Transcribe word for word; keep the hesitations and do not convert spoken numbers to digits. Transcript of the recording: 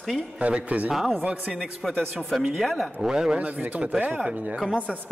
Avec plaisir. Hein, on voit que c'est une exploitation familiale. On a Ouais, ouais, c'est une vu ton père. Familiale. Comment ça se